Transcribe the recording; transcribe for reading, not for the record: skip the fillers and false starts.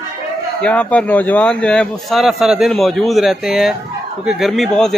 यहाँ पर नौजवान जो है वो सारा सारा दिन मौजूद रहते हैं क्योंकि गर्मी बहुत।